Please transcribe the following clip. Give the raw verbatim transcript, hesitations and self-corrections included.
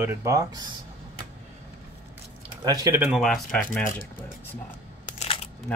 Loaded box. That should have been the last pack magic, but it's not.